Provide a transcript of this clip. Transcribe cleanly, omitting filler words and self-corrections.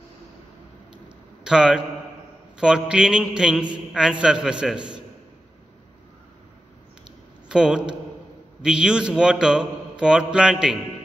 Third, for cleaning things and surfaces. Fourth, we use water for planting.